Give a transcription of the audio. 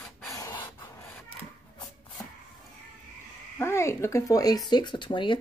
All right, looking for a 6, a 20, a